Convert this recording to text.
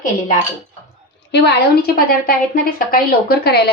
केलेला आहे. हे वाळवणीचे पदार्थ आहेत ना, ते सकाळी लवकर करायला.